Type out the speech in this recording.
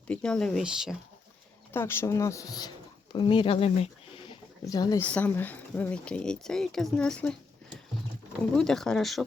Підняли вище. Так що в нас ось поміряли ми, взяли саме велике яйце, яке знесли. Буде хорошо.